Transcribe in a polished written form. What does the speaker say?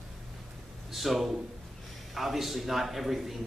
So obviously not everything